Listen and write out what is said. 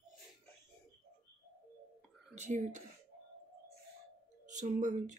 జీవితం సంభవించ.